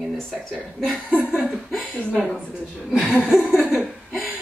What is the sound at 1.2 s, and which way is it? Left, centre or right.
Speech, centre.